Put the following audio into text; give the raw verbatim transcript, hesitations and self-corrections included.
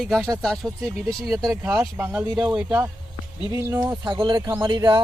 এই ঘাসটা চাষ হচ্ছে বিদেশি জাতের ঘাস। বাঙালিরাও এটা বিভিন্ন ছাগলের খামারিরা।